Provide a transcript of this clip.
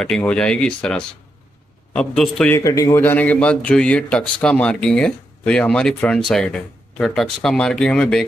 Cutting हो जाएगी इस तरह से। अब दोस्तों ये कटिंग हो जाने के बाद जो ये टक्स का मार्किंग है तो ये हमारी फ्रंट साइड है, तो टक्स का मार्किंग हमें बैक।